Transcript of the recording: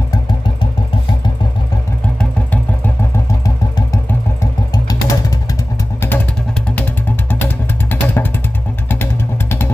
(no speech)